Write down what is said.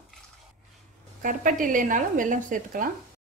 கருப்பட்டி இல்லைனாலும் வெல்லம் சேர்த்துக்கலாம்.